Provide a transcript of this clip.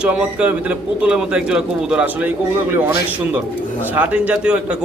চমৎকার ভিতরে পুতুলের মতো একজোড়া কবুতর। আসলে এই কবুতরগুলি অনেক সুন্দর, শার্টিন জাতীয় একটা।